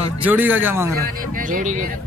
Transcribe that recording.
जोड़ी का क्या मांग रहा है? जोड़ी के।